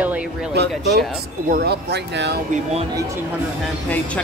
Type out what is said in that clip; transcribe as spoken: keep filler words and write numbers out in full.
Really, really But good show. folks, We're up right now. We won eighteen hundred hand pay. Check.